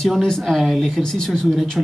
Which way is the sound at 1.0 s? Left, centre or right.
Centre.